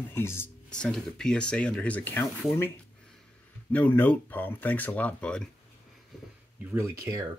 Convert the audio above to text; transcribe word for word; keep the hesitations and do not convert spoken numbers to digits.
He's sent it to P S A under his account for me. No note, Palm. Thanks a lot, bud. You really care.